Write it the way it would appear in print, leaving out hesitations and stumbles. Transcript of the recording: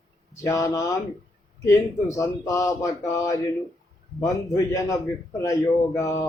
జానామి కింతు సంతాపకారిను బంధుజన విప్రయోగా.